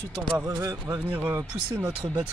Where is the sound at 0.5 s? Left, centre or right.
Right.